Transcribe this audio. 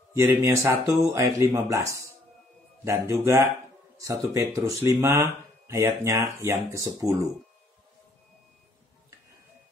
Yeremia 1 ayat 15 dan juga 1 Petrus 5 ayatnya yang ke-10.